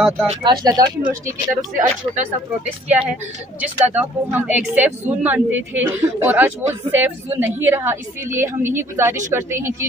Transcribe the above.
आज लद्दाख यूनिवर्सिटी की तरफ से आज छोटा सा प्रोटेस्ट किया है। जिस लद्दाख को हम एक सेफ जोन मानते थे और आज वो सेफ जोन नहीं रहा, इसीलिए हम यही गुजारिश करते हैं कि।